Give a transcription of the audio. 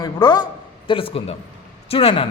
ఇప్పుడు తెలుసుకుందాం. చూడండి.